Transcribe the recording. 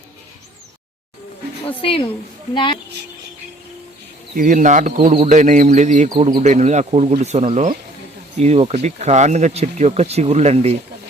ఇది నాటు కోడిగుడ్డు అయినా ఏం లేదు, ఏ కోడిగుడ్డు అయినా లేదు. ఆ కోడిగుడ్డు సొనలో ఇది ఒకటి కానుగ చెట్టు యొక్క చిగుర్లండి.